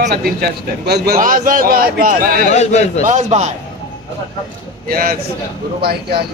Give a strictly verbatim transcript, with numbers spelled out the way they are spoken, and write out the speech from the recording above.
ना तीन चार स्टेप. बस बस. बस बस बस बस बस बस बस भाई. यस. गुरु भाई के.